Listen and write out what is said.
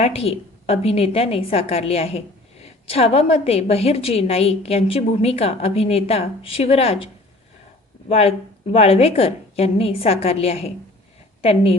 मराठी अभिनेत्याने साकारली आहे. छावामध्ये बहिर्जी नाईक यांची भूमिका अभिनेता शिवराज वाळवेकर यांनी साकारली आहे. त्यांनी.